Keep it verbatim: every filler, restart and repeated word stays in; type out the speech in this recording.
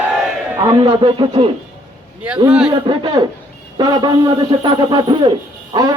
আমরা দেখেছি ইন্ডিয়া থেকে তারা বাংলাদেশে টাকা পাঠিয়ে।